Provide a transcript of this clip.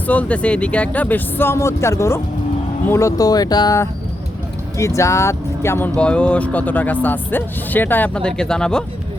চলতেছে এদিকে একটা বেশ চমৎকার গরু। মূলত এটা কি জাত, কেমন বয়স, কত টাকা চাচ্ছে সেটাই আপনাদেরকে জানাবো।